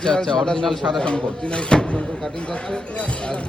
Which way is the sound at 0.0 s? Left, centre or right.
Left.